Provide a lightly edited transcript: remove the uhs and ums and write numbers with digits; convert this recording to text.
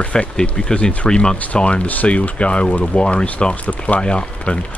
Affected, because in 3 months' time the seals go or the wiring starts to play up and